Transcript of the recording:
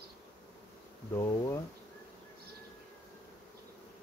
Două.